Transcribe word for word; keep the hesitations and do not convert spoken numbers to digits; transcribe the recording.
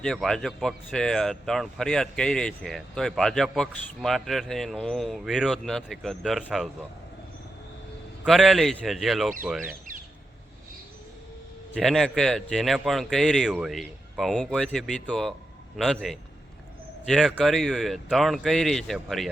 જે ભાજપ પક્ષે ત્રણ ફરિયાદ કરી છે, તો એ ભાજપ પક્ષ માટે હું વિરોધ નથી ક- દર્શાવતો. કરેલી છે જે લોકોએ, જેને કે જેને પણ કરી હોય, પણ હું કોઈથી બીતો નથી. જે કર્યું એ ત્રણ કરી છે ફરિયાદ.